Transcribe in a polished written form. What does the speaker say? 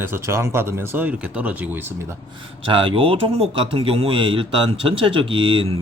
저항받으면서 이렇게 떨어지고 있습니다. 자, 요 종목 같은 경우에 일단 전체적인